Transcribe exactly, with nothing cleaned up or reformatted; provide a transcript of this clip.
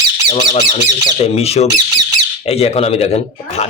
তেমন আবার মানুষের সাথে মিশেও বেশি। এই যে এখন আমি দেখেন হাত।